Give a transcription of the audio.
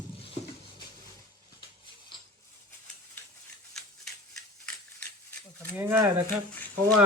ทำง่ายๆนะครับ เพราะว่า